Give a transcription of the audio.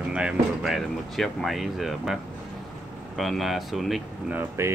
Hôm nay em vừa về được một chiếc máy rửa bát Panasonic NP.